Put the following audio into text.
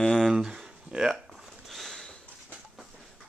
And yeah.